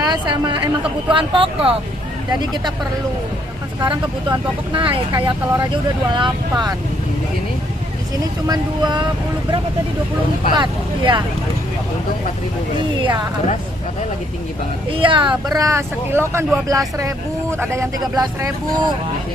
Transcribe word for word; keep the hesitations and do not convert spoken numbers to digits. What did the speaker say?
Sama emang kebutuhan pokok. Jadi kita perlu. Sekarang kebutuhan pokok naik, kayak telur aja udah dua puluh delapan. Di sini? Di sini cuma dua puluh berapa tadi? dua puluh empat. Iya. Untung empat ribu. Iya. Beras katanya lagi tinggi banget. Iya, beras sekilo kan dua belas ribu, ada yang tiga belas ribu.